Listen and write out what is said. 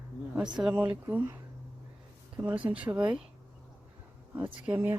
আসসালামু আলাইকুম, কেমন আছেন সবাই? আজকে আমি